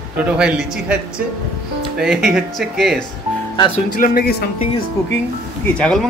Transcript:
ছোট ভাই লিচি খাচ্ছে। তো এই হচ্ছে কেস। আর শুনছিলাম নাকি something is cooking, কি ছাগল।